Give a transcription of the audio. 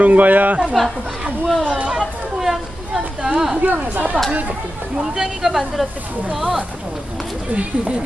그런 거야? 우와, 하트 모양 풍선이다. 구경해봐. 보여줄게. 용장이가 만들었대, 풍선.